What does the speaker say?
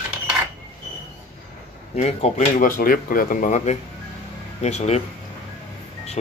Ini kopling juga selip, kelihatan banget nih. Ini selip.